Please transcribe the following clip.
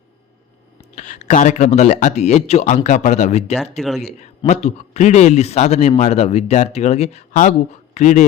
ಕಾರ್ಯಕ್ರಮದಲ್ಲಿ ಅತಿ ಹೆಚ್ಚು ಅಂಕ ಪಡೆದ ವಿದ್ಯಾರ್ಥಿಗಳಿಗೆ ಮತ್ತು ಕ್ರೀಡೆಯಲ್ಲಿ ಸಾಧನೆ ಮಾಡಿದ ವಿದ್ಯಾರ್ಥಿಗಳಿಗೆ ಹಾಗೂ ಕ್ರೀಡೆ.